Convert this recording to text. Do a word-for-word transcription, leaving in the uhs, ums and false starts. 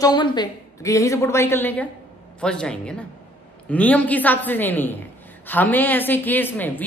चौवन पे, तो यहीं से पुट बाई कर लें क्या? फंस जाएंगे ना, नियम के हिसाब से सही नहीं है। हमें ऐसे केस में।